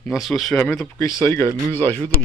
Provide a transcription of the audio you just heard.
nas suas ferramentas, porque isso aí, galera, nos ajuda